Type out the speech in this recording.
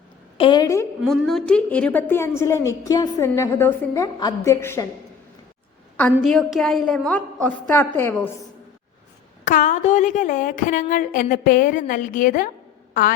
AD 325 Nicaea സുന്നഹദോസിന്റെ അധ്യക്ഷൻ അന്ത്യോക്യായിലെ more ഒസ്താത്തേവോസ്. കാതോലിക ലേഖനങ്ങൾ എന്ന് പേര് നൽകിയത്?